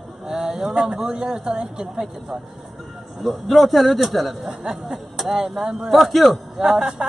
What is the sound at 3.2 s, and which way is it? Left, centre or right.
Speech, centre.